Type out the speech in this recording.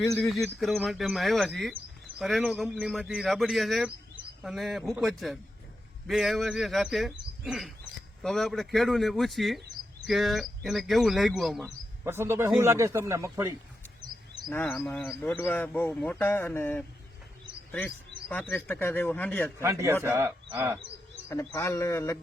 Field visit કરવા માટે અમે આવ્યા છીએ. અરેનો કંપનીમાંથી રાબડિયા સાહેબ અને ભૂપત સાહેબ બે આવ્યા છે સાથે. તો હવે આપણે ખેડૂને પૂછીએ કે એને કેવું લાગ્યું આમાં. પરસોત્તમભાઈ, શું લાગે છે તમને મગફળી? ના, આમાં દોડવા બહુ મોટા અને 30-35% જેવું હાંડિયા જ છે. હાંડિયા છે, હા. અને ફાલ.